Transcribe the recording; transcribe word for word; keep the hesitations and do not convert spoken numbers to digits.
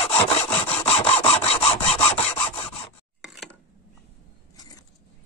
(no speech)